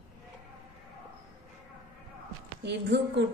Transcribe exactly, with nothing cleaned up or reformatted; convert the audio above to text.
Ibhu.